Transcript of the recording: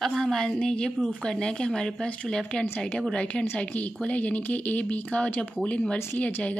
अब हमारे ये प्रूव करना है कि हमारे पास जो left hand side है वो right hand side की इक्वल है, यानी कि ए बी का जब होल इन्वर्स लिया जाएगा।